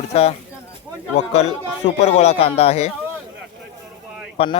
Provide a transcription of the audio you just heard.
पुढचा वक्कल सुपर गोळा कांदा आहे. 50.